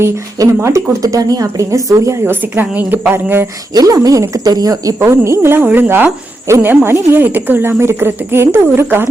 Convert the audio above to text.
என்னை மாட்டி கொடுத்துட்டானே அப்படின்னு சூர்யா யோசிக்கிறாங்க. இங்க பாருங்க, எல்லாமே எனக்கு தெரியும். இப்போ நீங்களா ஒழுங்கா என்ன மனைவியா ஏத்துக்கொள்ளாம இருக்கிறதுக்கு எந்த ஒரு காரணம்.